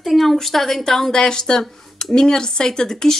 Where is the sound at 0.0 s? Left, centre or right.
Centre.